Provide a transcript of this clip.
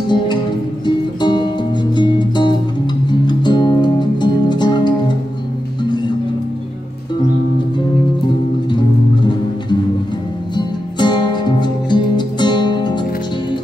(no speech)